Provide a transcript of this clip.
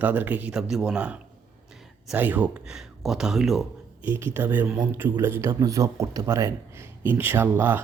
তাদেরকে কিতাব দিব না। যাই হোক, কথা হইল এই কিতাবের মন্ত্রগুলো যদি আপনি জপ করতে পারেন, ইনশাল্লাহ।